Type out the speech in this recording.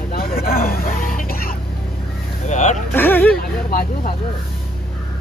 अरे हट. बाजू सागर.